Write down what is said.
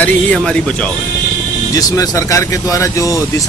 ही हमारी बचाओ है, जिसमें सरकार के द्वारा जो दिशा।